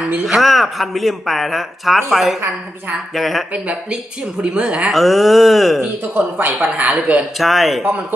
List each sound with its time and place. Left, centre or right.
0.3 s speech: centre
3.6 s speech: centre
4.9 s speech: centre
6.1 s speech: right
7.3 s speech: centre